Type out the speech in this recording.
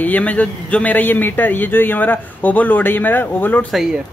ये मैं जो मेरा ये मीटर, ये जो ये हमारा ओवरलोड है, ये मेरा ओवरलोड सही है।